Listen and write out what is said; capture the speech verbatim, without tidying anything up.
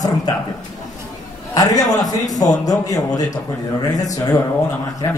Affrontabile. Arriviamo alla fine in fondo, io avevo detto a quelli dell'organizzazione, io avevo una macchina.